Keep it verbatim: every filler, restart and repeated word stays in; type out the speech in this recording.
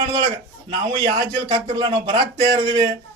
ನಾವು ಯಾವ ಜಿಲ್ಕ್ ಹಾಕ್ತಿರಲ್ಲ, ನಾವು ಬರಾಕ್ ತಯಾರಿದೀವಿ.